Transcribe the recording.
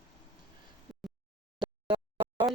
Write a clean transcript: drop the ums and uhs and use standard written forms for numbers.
Далі.